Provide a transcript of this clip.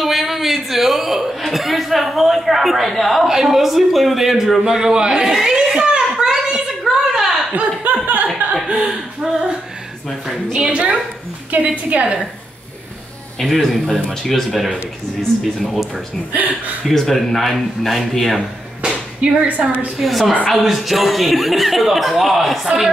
Away from me too. You're so full of crap right now. I mostly play with Andrew, I'm not gonna lie. He's not a friend, he's a grown-up. He's my friend. Andrew, get it together. Andrew doesn't even play that much. He goes to bed early because he's an old person. He goes to bed at 9 p.m. You hurt Summer's feelings. Summer, I was joking. It was for the vlog. Stop being